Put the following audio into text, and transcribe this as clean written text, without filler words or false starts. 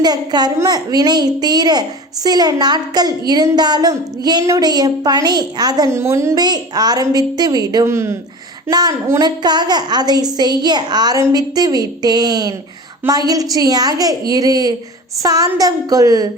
இந்த கர்ம வினை தீர சில நாட்கள் இருந்தாலும் என்னுடைய பணி அதன் முன்பே ஆரம்பித்து விடும். நான் உனக்காக அதை செய்ய ஆரம்பித்து விட்டேன். மகிழ்ச்சியாக இரு, சாந்தம் கொள்.